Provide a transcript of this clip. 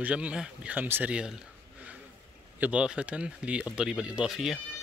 المجمع ب5 ريال إضافة للضريبة الإضافية.